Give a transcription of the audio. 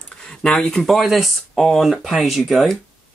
Now you can buy this on pay-as-you-go.